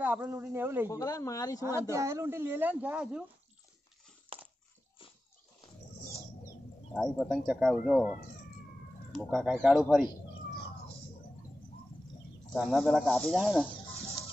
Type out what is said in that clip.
આપણે લૂંટીને એવું લઈ ગયો. મારી શું ત્યાં લૂંટી લે લે ને જા હજુ. આવી પતંગ ચકાવું જો, ભૂકા કાંઈ કાઢું ફરી. સામના પેલા કાપી જાય ને.